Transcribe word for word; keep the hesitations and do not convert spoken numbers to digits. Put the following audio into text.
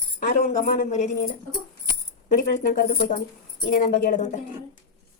ಆದ್ರೂ ಒಂದು ಗಮ್ಮ ನನ್ನ ಮರ್ಯಾದಿನೇ ಇಲ್ಲ. ನೋಡಿ ಫ್ರೆಂಡ್ಸ್, ನಾನು ಕರೆದು ಹೋಯ್ತಾನೆ, ನೀನೇ ನನ್ನ ಬಗ್ಗೆ ಹೇಳೋದು ಅಂತ.